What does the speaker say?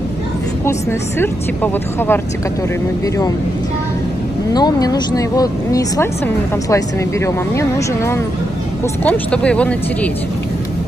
Вкусный сыр, типа вот хаварти, который мы берем. Но мне нужно его не слайсом, мы там слайсами берем, а мне нужен он куском, чтобы его натереть.